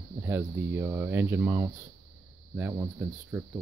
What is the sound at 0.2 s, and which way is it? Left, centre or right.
Speech, centre.